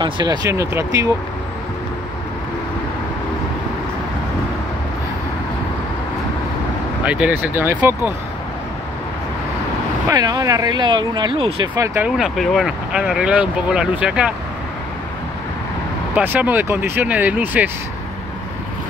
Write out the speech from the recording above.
Cancelación de otro activo. Ahí tenés el tema de foco. Bueno, han arreglado algunas luces, falta algunas, pero bueno, han arreglado un poco las luces acá. Pasamos de condiciones de luces.